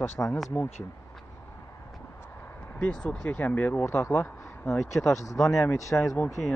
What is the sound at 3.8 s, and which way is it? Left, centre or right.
Speech, left.